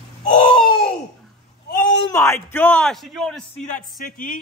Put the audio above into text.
Oh! Oh my gosh! Did you all just see that sickie?